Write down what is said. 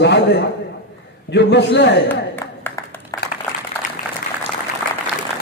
है। जो मसला है।